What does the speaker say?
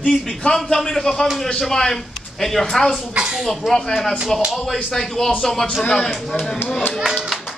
Become Talmidei Chachamim Yerushalayim, and your house will be full of bracha and hatzlacha always. Thank you all so much for coming.